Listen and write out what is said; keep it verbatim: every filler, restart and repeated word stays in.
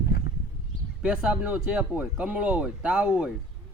પેશાબનો ચેપ હોય, કમળો હોય, તાવ હોય.